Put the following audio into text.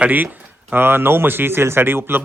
गाडी नऊ म्हशी सेलसाठी उपलब्ध.